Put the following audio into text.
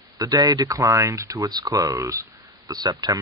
The day declined to its close. The September.